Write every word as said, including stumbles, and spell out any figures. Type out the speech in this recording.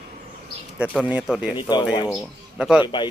แต่ต้นนี้โตเดียวโตเร็ว แล้วก็ ใบ